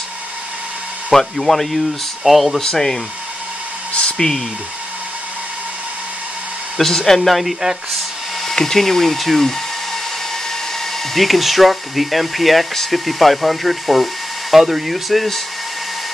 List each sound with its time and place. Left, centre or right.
1.1 s speech: centre
2.6 s speech: centre
4.2 s speech: centre
7.1 s speech: centre
8.5 s speech: centre
11.1 s speech: centre